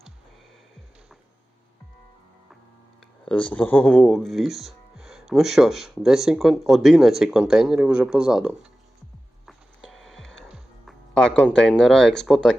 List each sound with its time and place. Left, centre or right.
3.0 s speech: centre
9.5 s music: centre